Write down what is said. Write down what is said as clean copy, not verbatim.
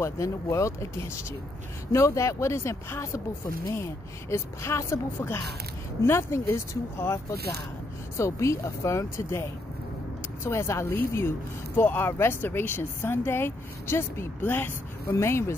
Than the world against you. Know that what is impossible for man is possible for God. Nothing is too hard for God. So be affirmed today. So as I leave you for our Restoration Sunday, just be blessed, remain resilient.